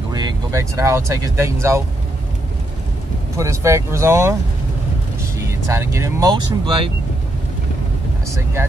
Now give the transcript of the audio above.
Go ahead and go back to the house, take his Dayton's out, put his factories on. Shit, time to get in motion, baby. I say, God.